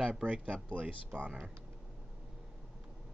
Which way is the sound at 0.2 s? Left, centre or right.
Right.